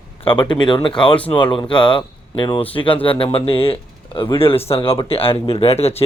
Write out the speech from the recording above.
కాబట్టి మీరు ఎవరైనా కావాల్సిన వాళ్ళు కనుక నేను శ్రీకాంత్ గారి నెంబర్ని వీడియోలో ఇస్తాను కాబట్టి ఆయనకి మీరు డైరెక్ట్గా.